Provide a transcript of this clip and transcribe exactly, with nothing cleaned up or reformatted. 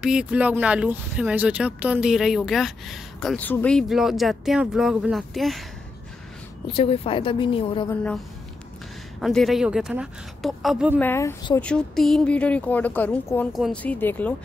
भी एक व्लॉग बना लूँ। फिर मैंने सोचा अब तो अंधेरा ही हो गया, कल सुबह ही व्लॉग जाते हैं और व्लॉग बनाते हैं, उससे कोई फ़ायदा भी नहीं हो रहा, वरना अंधेरा ही हो गया था ना। तो अब मैं सोचूँ तीन वीडियो रिकॉर्ड करूँ, कौन कौन सी देख लो।